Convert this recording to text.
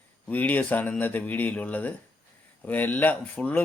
വീഡിയോസാണ് ഇന്നത്തെ വീഡിയോയിലുള്ളത്. അപ്പോൾ എല്ലാം ഫുള്ള്.